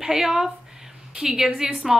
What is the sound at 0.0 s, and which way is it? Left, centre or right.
A woman's voice, centre.